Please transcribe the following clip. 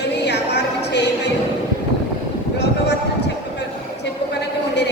వ్యాపారం చేయకయు లోకవార్తలు చెప్పుకొనక ఉండిరి.